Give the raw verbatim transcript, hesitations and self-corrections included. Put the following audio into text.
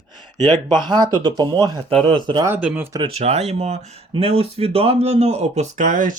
Як багато допомоги та розради ми втрачаємо, неусвідомлено опускаючи.